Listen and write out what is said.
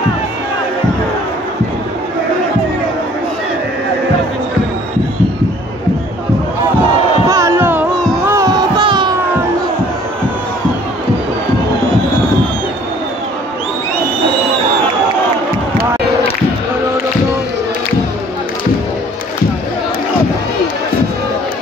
Fallo! Oh, fallo!